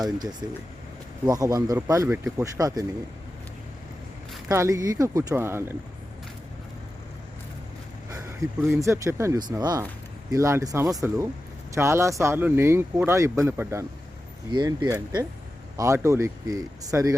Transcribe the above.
సాధించేసి ఒక 100 రూపాయలు పెట్టి కుష్కా తిని ఖాళీగా కూర్చోన్నాను నేను. ఇప్పుడు ఇంతసేపు చెప్పాను చూసినావా, ఇలాంటి సమస్యలు చాలాసార్లు నేను కూడా ఇబ్బంది పడ్డాను. ఏంటి అంటే ఆటోలు ఎక్కి సరిగా.